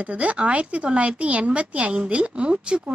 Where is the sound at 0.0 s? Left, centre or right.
Right.